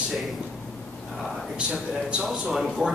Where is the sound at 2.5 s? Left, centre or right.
Centre.